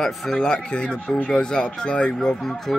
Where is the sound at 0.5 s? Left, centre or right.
Left.